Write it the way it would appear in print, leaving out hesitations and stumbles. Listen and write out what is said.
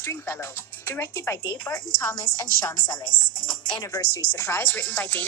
Stringfellow. Directed by Dave Barton Thomas and Sean Sellis. Anniversary Surprise written by Dana.